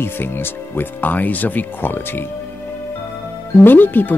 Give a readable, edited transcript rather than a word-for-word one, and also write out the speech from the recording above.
Things with eyes of equality. Many people.